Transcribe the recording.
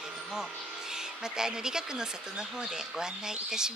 れども、また理学の里の方でご案内いたします。